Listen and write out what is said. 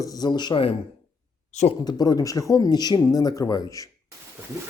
Залишаємо сохнути природнім шляхом, нічим не накриваючи.